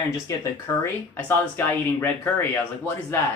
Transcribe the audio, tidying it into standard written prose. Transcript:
And just get the curry. I saw this guy eating red curry. I was like, what is that?